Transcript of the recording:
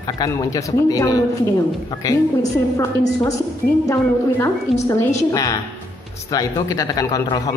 Akan muncul seperti ini. Download video. Oke. Link with save from install. Link download without installation. Nah, setelah itu kita tekan Ctrl Home.